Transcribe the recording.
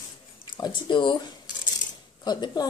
What you do? Cut the plant.